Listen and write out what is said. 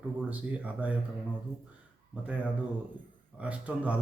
ಒಟ್ಟುಗೂಡಿಸಿ ಆದಾಯ ತಗೊಳೋದು ಮತ್ತು ಅದು ಅಷ್ಟೊಂದು.